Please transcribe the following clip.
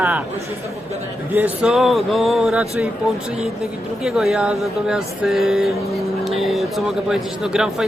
Wiesz co, no raczej połączenie jednego i drugiego. Ja natomiast, co mogę powiedzieć, no gram.